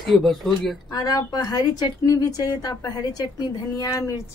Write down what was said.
ये बस हो गया। और आप हरी चटनी भी चाहिए तो आप हरी चटनी, धनिया, मिर्च।